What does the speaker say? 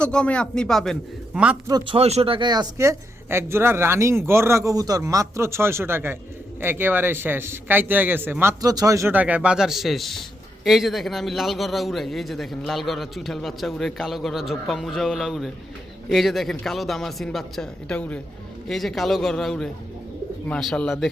কমে আপনি পাবেন মাত্র 600 টাকায় আজকে একজোড়া রানিং গররা কবুতর, মাত্র 600 টাকায়। একেবারে শেষ, কাইতে হয়ে গেছে, মাত্র 600 টাকায়, বাজার শেষ। এই যে দেখেন আমি লাল গররা উড়াই, এই যে দেখেন লাল গররা চুইঠাল বাচ্চা উড়ে, কালো গররা ঝোপ্পা মুজাওয়ালা উড়ে, এই যে দেখেন কালো দামাসিন বাচ্চা এটা উড়ে, এই যে কালো গররা উড়ে, মাশাল্লাহ।